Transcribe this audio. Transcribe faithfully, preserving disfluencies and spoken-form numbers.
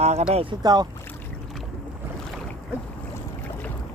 าก็ได้คือเก่า